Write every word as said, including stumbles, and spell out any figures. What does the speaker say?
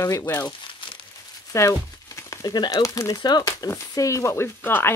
it will. So we're going to open this up and see what we've got. I